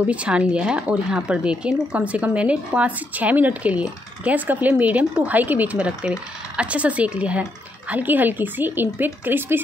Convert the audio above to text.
भी छान लिया है। और यहाँ पर देखिए इनको कम से कम मैंने 5 से 6 मिनट के लिए गैस का flame medium to high के बीच में रखते हुए अच्छा सा सेक लिया है। हल्की हल्की सी इन पे क्रिस्पी।